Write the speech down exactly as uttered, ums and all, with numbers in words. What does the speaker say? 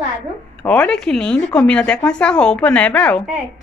Olha que lindo, combina até com essa roupa, né, Bel? É.